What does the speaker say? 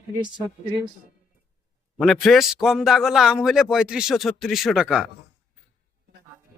30, 36। মানে ফ্রেশ কম দাগওয়ালা আম হইলে 3500 3600 টাকা।